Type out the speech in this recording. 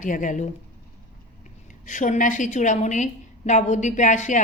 গেল। সন্ন্যাসী চূড়ামণি নবদ্বীপে আসিয়া।